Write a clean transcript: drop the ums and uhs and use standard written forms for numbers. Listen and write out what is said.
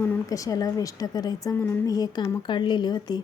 म्हणून कशाला वेस्ट करायचं म्हणून मी हे कामं काढलेले होते.